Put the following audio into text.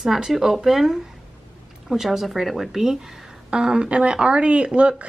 It's not too open, which I was afraid it would be. And I already look